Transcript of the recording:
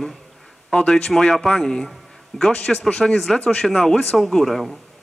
Odejdź, moja pani, goście sproszeni zlecą się na Łysą Górę.